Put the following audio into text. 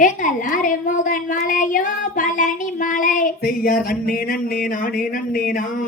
எங்கள் ஆறுமுகன் மலையோ பழனி மலை. செய்யார் தன்னே நன்னே நானே நன்னே.